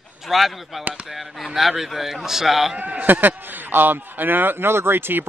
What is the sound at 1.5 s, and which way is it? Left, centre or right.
A man's voice, centre.